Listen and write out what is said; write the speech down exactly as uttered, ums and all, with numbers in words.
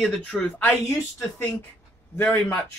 The truth. I used to think very much.